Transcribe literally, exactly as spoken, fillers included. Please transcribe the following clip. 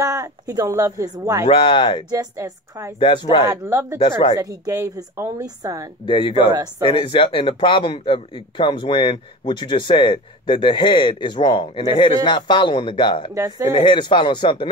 God, he gonna love his wife. Right. Just as Christ, That's right. God loved the church That's right. that he gave his only son. There you go. Us. So, and it's, and the problem comes when what you just said, that the head is wrong, and the head it. is not following the God. That's it. And the head is following something.